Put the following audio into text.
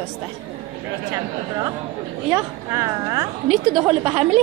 Søster? Kjempebra. Ja. Nytter det å holde på hemmelig?